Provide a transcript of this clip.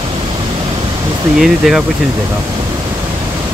उसने ये नहीं देखा, कुछ नहीं देखा।